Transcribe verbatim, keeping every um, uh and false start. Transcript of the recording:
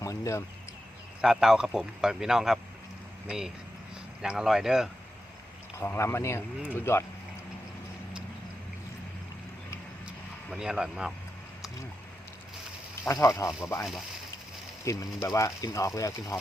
เหมือนเดิม ซาเตาครับผมปล่อยพี่น้องครับ นี่ อย่างอร่อยเด้อ ของล้ำอันเนี้ยสุดยอด วันนี้อร่อยมาก ปลาทอดหอมกว่าบ้านบ่ กลิ่นมันแบบว่ากลิ่นออกเลยอะกลิ่นหอม